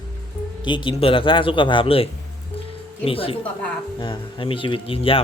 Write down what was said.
กินเพื่อรักษาสุขภาพเลย กินเพื่อสุขภาพ ให้มีชีวิตยืนยาว